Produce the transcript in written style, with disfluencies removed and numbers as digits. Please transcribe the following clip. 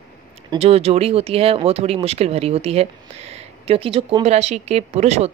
जो जोड़ी होती है वो थोड़ी मुश्किल भरी होती है, क्योंकि जो कुंभ राशि के पुरुष होते